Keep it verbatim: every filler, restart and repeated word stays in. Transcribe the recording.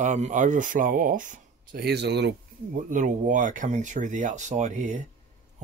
Um, overflow off. So here's a little little wire coming through the outside here.